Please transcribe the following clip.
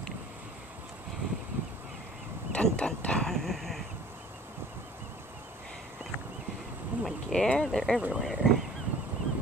Dun dun dun. Oh my god, they're everywhere.